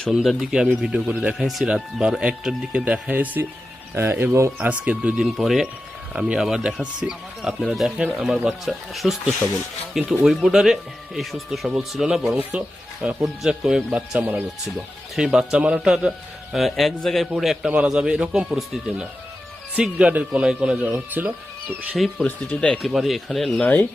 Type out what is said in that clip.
সন্ধ্যার দিকে আমি ভিডিও করে দেখাইছি, রাত 12-1টার দিকে দেখাইছি, এবং আজকে 2 দিন পরে আমি আবার দেখাচ্ছি। আপনারা দেখেন আমার বাচ্চা সুস্থ সবল, কিন্তু ওই বর্ডারে এই সুস্থ সবল ছিল না, বরঞ্চ পর্যায়ক্রমে বাচ্চা মারা যাচ্ছিল। সেই বাচ্চা মারাটা এক জায়গায় পড়ে একটা মারা যাবে এরকম পরিস্থিতি না, সিক গার্ডের কোনায় কোনায় জড় হচ্ছিল। তো সেই পরিস্থিতিটা একেবারে এখানে নাই।